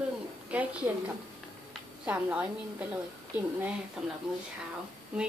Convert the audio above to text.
ใกล้เคียงกับ 300 มิลไปเลย อิ่มแน่สำหรับมื้อเช้ามื้อ